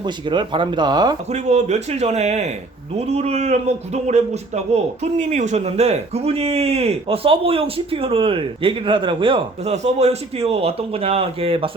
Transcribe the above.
보시기를 바랍니다. 그리고 며칠 전에 노드를 한번 구동을 해보고 싶다고 손님이 오셨는데 그분이 서버용 CPU를 얘기를 하더라고요. 그래서 서버용 CPU 어떤 거냐 이렇게 말씀.